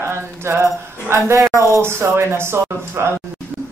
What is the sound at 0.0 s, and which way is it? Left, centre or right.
Speech, right.